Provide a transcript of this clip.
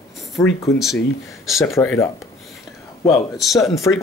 Frequency separated up? Well, at certain frequencies,